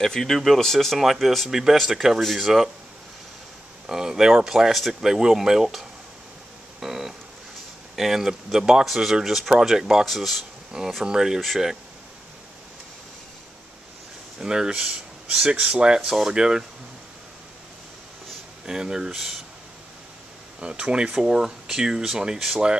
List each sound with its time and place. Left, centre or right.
0.0 s speech: centre
3.8 s speech: centre
6.8 s a sound: centre
7.9 s speech: centre
10.7 s speech: centre
14.4 s speech: centre
18.7 s speech: centre
20.6 s speech: centre